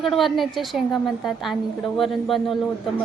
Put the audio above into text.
इकडं वरण्याच्या शेंगा म्हणतात आणि इकडं वरण बनवलं होतं.